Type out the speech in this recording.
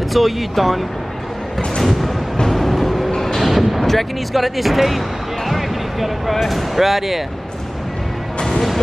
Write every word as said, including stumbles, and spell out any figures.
It's all you, Don. Do you reckon he's got it this tee? Yeah, I reckon he's got it, bro. Right here.